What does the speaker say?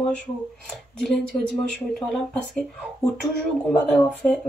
Ou di lendi o dimanch ou mete yon alam paske ou toujou gon bagay w ap fè.